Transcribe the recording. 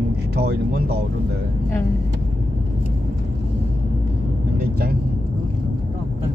Thôi nó muốn tàu luôn rồi. Ừ. Em đi trắng.